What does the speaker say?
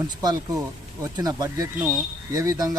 మున్సిపల్కు వచ్చిన బడ్జెట్ను ఏ విధంగా